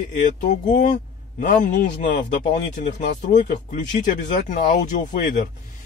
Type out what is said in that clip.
Итого нам нужно в дополнительных настройках включить обязательно аудиофейдер.